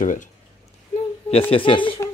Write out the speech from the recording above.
Of it. No, Yes, yes, yes.